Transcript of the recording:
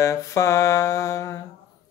Fá.